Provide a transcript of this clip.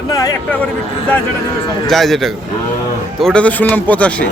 না, একটা করে বিক্রি যায়, যেটা নিবে সমস্যা। যায় যেটা। তো ওটা তো শুনলাম 85।